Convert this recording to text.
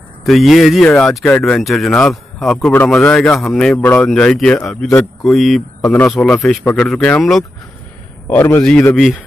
तो ये है जी आज का एडवेंचर जनाब, आपको बड़ा मज़ा आएगा। हमने बड़ा एंजॉय किया। अभी तक कोई 15-16 फिश पकड़ चुके हैं हम लोग, और मज़ीद अभी।